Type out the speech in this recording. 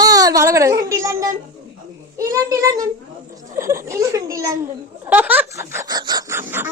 ভালো করে। ইলন্ডি London, ইলন্ডি London, ইলন্ডি London.